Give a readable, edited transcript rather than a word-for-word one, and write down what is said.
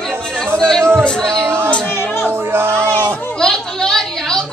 Para siempre. Aleluya. Aleluya. Oh, gloria, oh.